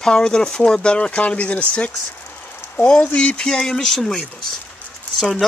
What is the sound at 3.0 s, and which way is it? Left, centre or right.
Speech, left.